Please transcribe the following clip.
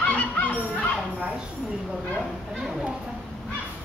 E cá em baixo, no elevador, abri a porta.